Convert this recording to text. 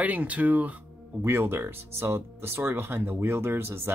Fighting two Wielders. So the story behind the Wielders is that